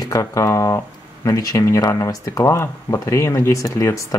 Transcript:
Как наличие минерального стекла, батареи на 10 лет,